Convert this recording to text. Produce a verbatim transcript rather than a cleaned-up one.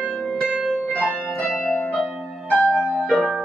(no speech)